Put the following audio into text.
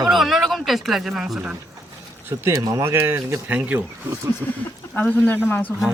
পুরো অন্যরকম টেস্ট লাগছে মাংসটা। সত্যি মামাকে thank you. এত সুন্দর একটা মাংস।